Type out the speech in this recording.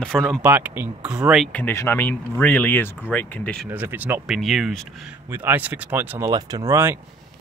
The front and back in great condition. I mean, really is great condition, as if it's not been used, with ISOFIX points on the left and right.